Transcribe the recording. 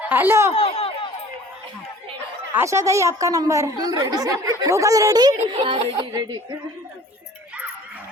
Hello आशा ताई, आपका number? Google ready. Ready ready.